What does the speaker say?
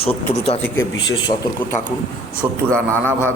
শত্রুতা থেকে বিশেষ সতর্ক থাকুন। শত্রুরা নানাভাবে।